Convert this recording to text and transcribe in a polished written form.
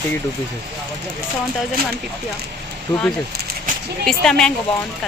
Two pieces. 7150. Two pieces. పిస్తా mango బాగుంది.